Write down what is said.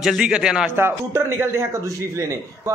जल्दी करते हैं नाश्ता, शूटर निकलते हैं कद्दू शरीफ लेने।